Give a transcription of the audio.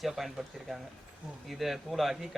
பயன்படுத்தியிருக்காங்க. இதை தூளாக்கி.